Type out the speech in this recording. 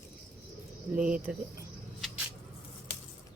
లేతది.